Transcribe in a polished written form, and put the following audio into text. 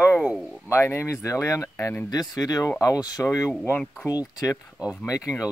Hello, my name is Delyan, and in this video I will show you one cool tip of making a